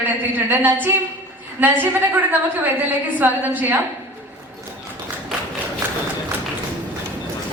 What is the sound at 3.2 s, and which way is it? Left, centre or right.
Speech, right.